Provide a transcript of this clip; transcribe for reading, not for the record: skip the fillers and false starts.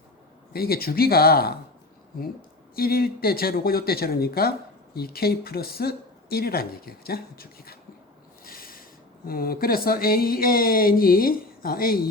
이게 주기가 1일 때 제로고 요때 제로니까 2k 플러스 1이란 얘기예요. 그죠? 주기가. 그래서 AN이, A.